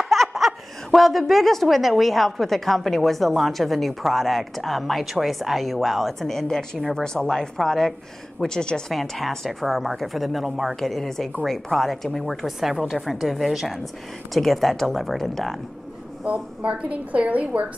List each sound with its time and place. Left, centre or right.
0.0 s laughter: centre
0.9 s a woman's voice: centre
8.9 s a woman's voice: centre
12.4 s a woman's voice: centre
16.3 s a woman's voice: right